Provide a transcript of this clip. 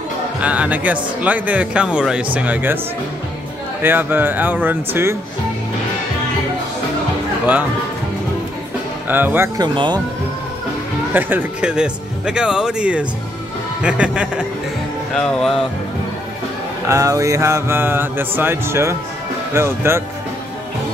And I guess, like the camel racing, I guess, they have a Outrun 2. Wow. Whack-a-mole. Look at this. Look how old he is. Oh, wow. We have the sideshow, little duck.